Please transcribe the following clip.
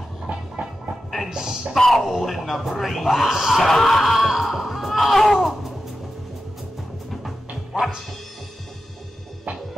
Installed in the brain itself. What?